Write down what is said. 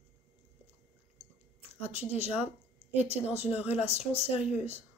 As-tu déjà été dans une relation sérieuse?